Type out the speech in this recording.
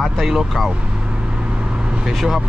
Data e local. Fechou, rapaziada?